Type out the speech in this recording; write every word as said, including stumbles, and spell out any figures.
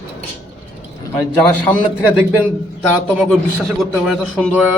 মানে যারা সামনের থেকে দেখবেন তারা তো আমাকে বিশ্বাসই করতে পারে এত সুন্দর।